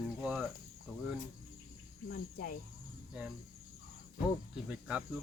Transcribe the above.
กว่าตัวอื่น มั่นใจ แม่นโอ้สิไปกลับอยู่